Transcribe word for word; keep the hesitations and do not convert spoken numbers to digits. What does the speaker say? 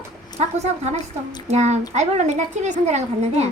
다 고소하고 다 맛있어. 야, 알볼로 맨날 티비에 선전하는 거 봤는데.